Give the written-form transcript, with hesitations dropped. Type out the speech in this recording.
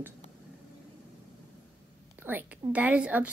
Like, that is